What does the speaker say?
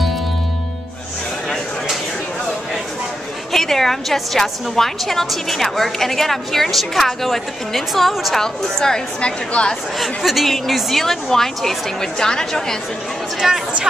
Hey there, I'm Jess Jess from the Wine Channel TV Network, and again, I'm here in Chicago at the Peninsula Hotel. Oh, sorry, smacked your glass, for the New Zealand wine tasting with Donna Johansen. So Donna, tell